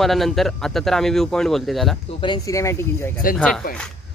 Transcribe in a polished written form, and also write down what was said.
मला नंतर. आता तर आम्ही व्ह्यू पॉईंट बोलते त्याला. तोपर्यंत सिनेमॅटिक एन्जॉय करा. Sunset point.